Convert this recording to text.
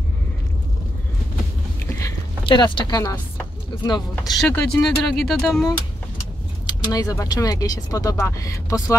Teraz czeka nas znowu 3 godziny drogi do domu. No i zobaczymy, jak jej się spodoba posłanie.